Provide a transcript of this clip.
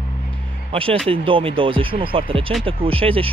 Mașina este din 2021, foarte recentă, cu 61.